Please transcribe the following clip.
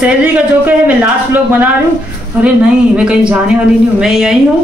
Salary का जो है मैं लास्ट व्लॉग बना रही हूँ। अरे नहीं, मैं कहीं जाने वाली नहीं हूँ, मैं यहीं हूँ।